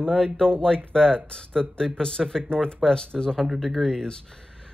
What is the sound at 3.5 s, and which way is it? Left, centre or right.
Speech, centre.